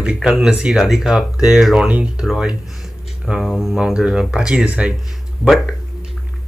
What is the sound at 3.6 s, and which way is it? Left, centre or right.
Speech, centre.